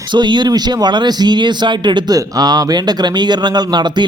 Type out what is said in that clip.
So ഈ ഒരു വിഷയം വളരെ സീരിയസ് ആയിട്ട് എടുത്ത് വേണ്ട ക്രമീകരണങ്ങൾ നടത്തി.